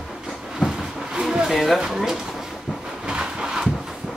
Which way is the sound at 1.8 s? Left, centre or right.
Centre.